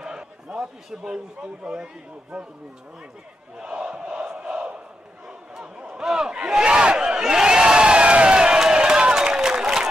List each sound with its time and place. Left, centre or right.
0.0 s a sound: centre
1.4 s a man's voice: centre
3.5 s crowd: centre
5.5 s battle cry: centre